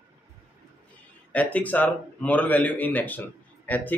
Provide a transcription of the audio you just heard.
Ethics are moral value in action. Ethics।